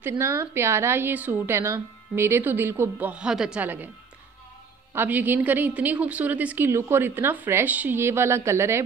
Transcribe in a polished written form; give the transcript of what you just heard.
इतना प्यारा ये सूट है ना, मेरे तो दिल को बहुत अच्छा लगा। आप यकीन करें इतनी खूबसूरत इसकी लुक और इतना फ्रेश ये वाला कलर है।